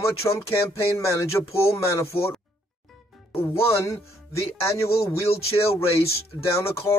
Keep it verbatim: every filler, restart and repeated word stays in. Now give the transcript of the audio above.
Trump campaign manager Paul Manafort won the annual wheelchair race down a corridor.